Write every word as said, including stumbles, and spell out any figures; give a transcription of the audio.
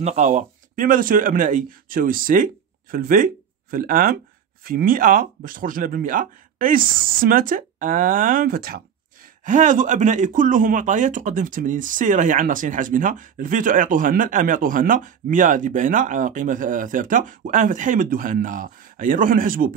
النقاوه. P ماذا تساوي أبنائي؟ تساوي C في ال V في ال M في مئة باش تخرج لنا بالمئة قسمة M فتحه. هذو أبنائي كلهم معطيات تقدم في التمرين. C راهي عندنا صين حاسبينها، ال V يعطوها لنا، ال M يعطوها لنا، مية هذه باينة قيمة ثابتة، و M فتحه يمدوها لنا. هيا نروحوا نحسبوا.